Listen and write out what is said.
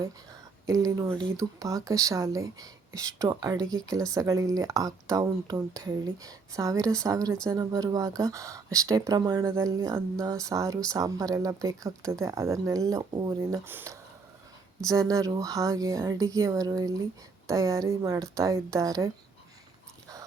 ಇಲ್ಲಿ ನೋಡಿ, ಇದು ಪಾಕಶಾಲೆ. ಎಷ್ಟು ಅಡಿಗೆ ಕೆಲಸಗಳಿಲ್ಲಿ ಆಗ್ತಾ ಉಂಟು ಅಂತ ಹೇಳಿ. ಸಾವಿರ ಸಾವಿರ ಜನ ಬರುವಾಗ ಅಷ್ಟೇ ಪ್ರಮಾಣದಲ್ಲಿ ಅನ್ನ, ಸಾರು, ಸಾಂಬಾರೆಲ್ಲ ಬೇಕಾಗ್ತದೆ. ಅದನ್ನೆಲ್ಲ ಊರಿನ ಜನರು ಹಾಗೆ ಅಡಿಗೆಯವರು ಇಲ್ಲಿ ತಯಾರಿ ಮಾಡ್ತಾ ಇದ್ದಾರೆ.